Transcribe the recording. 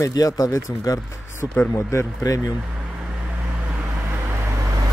Imediat aveți un gard super modern, premium.